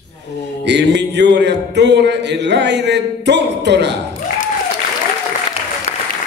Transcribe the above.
Il migliore attore è Laire Tortora.